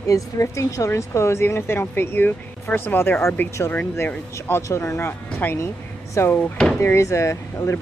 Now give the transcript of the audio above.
Is thrifting children's clothes, even if they don't fit you. First of all, there are big children. All children are not tiny. So there is a little